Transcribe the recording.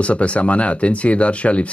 Pe seama neatenției, dar și a lipsei.